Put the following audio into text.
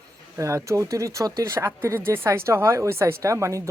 34, 36, 38 যে সাইজটা হয় ওই সাইজটা, মানে।